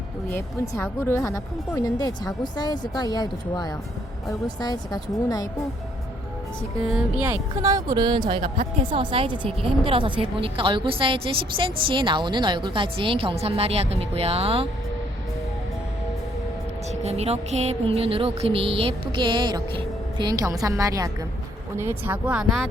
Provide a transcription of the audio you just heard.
또 예쁜 자구를 하나 품고 있는데 자구 사이즈가 이 아이도 좋아요. 얼굴 사이즈가 좋은 아이고 지금 이 아이 큰 얼굴은 저희가 밭에서 사이즈 재기가 힘들어서 재보니까 얼굴 사이즈 10cm 나오는 얼굴 가진 경산마리아금이고요. 지금 이렇게 복륜으로 금이 예쁘게 이렇게 든 경산마리아금. 오늘 자구 하나.